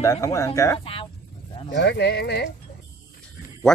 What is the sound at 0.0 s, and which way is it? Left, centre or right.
Speech, centre.